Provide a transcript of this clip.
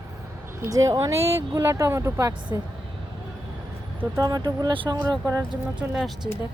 যে অনেকগুলা টমেটো পাকছে, তো টমেটোগুলো সংগ্রহ করার জন্য চলে আসছি।